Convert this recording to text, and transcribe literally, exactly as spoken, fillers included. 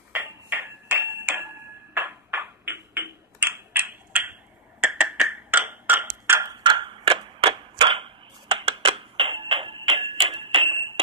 (no speech)